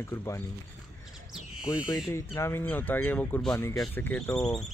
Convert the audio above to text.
कुर्बानी। कोई कोई तो इतना भी नहीं होता कि वो कुर्बानी कर सके। तो।